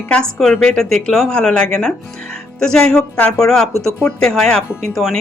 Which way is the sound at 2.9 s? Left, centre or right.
Left.